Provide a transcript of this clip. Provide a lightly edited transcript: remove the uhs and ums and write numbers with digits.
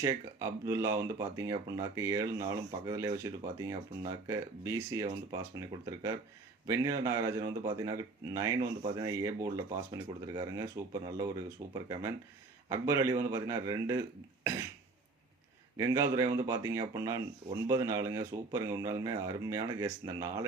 ஷேக் அப்துல்லா வந்து பார்த்தீங்க அப்படின்னாக்க 7 4 பக்கத்துலேயே வச்சுட்டு பார்த்தீங்க அப்படின்னாக்க பிசியை வந்து பாஸ் பண்ணி கொடுத்துருக்கார். வெண்ணிலா நாகராஜன் வந்து பார்த்தீங்கன்னா 9 வந்து பார்த்தீங்கன்னா ஏ போர்டில் பாஸ் பண்ணி கொடுத்துருக்காருங்க. சூப்பர், நல்ல ஒரு சூப்பர் கமெண்ட். அக்பர் அலி வந்து பார்த்தீங்கன்னா 2. கங்காதுரை வந்து பார்த்தீங்க அப்படின்னா 9 4ங்க. சூப்பருங்க, உண்மையாலுமே அருமையான கெஸ். இந்த 4.